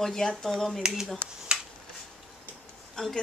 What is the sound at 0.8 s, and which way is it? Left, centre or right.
Speech, centre.